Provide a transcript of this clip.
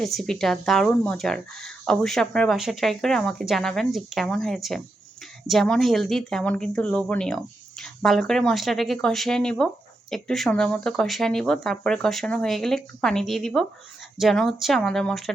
রেসিপিটা দারুণ মজার। অবশ্যই আপনারা বাসায় ট্রাই করে আমাকে জানাবেন যে কেমন হয়েছে। যেমন হেলদি তেমন কিন্তু লোভনীয়। ভালো করে মশলাটাকে কষিয়ে নিব, একটু সুন্দর মতো কষিয়ে নিব। তারপরে কষানো হয়ে গেলে একটু পানি দিয়ে দিব, যেন হচ্ছে আমাদের মশলা।